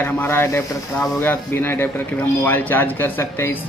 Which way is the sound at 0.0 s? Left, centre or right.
Centre.